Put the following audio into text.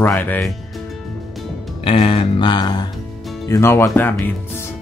Friday, and you know what that means.